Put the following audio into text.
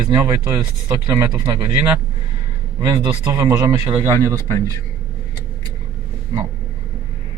Jezdniowej to jest 100 km na godzinę, więc do 100 możemy się legalnie rozpędzić. No.